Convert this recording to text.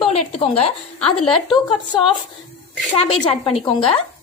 பவுல் எடுத்துக்கோங்க. அதில் 2 cups of cabbage add பண்ணிக்கோங்க.